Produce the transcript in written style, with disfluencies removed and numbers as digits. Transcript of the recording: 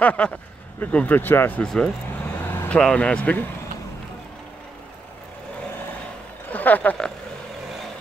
Little bitch asses, eh? Clown ass nigga.